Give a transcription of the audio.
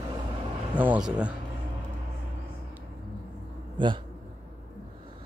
نه مواظبه. بیا.